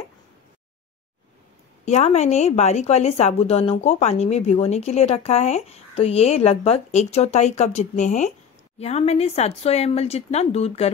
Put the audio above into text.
यहाँ मैंने बारीक वाले साबूदानों को पानी में भिगोने के लिए रखा है, तो ये लगभग 1/4 कप जितने हैं। यहाँ मैंने 700 ml जितना दूध गर्म।